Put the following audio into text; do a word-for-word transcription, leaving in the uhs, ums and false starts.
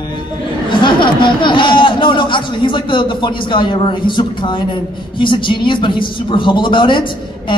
Uh, no, no, actually, he's like the, the funniest guy ever, and he's super kind, and he's a genius, but he's super humble about it. And